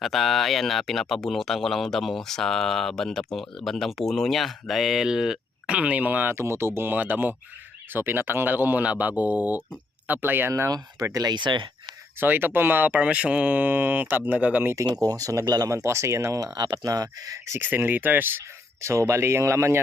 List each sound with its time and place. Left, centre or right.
0.0 s speech: centre; by 6.3 s right
6.3 s speech: right
10.5 s speech: right
12.2 s speech: right
15.0 s speech: right
16.6 s speech: right
17.6 s speech: right